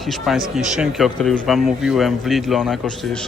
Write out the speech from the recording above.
Hiszpańskiej szynki, o której już Wam mówiłem w Lidlu, ona kosztuje.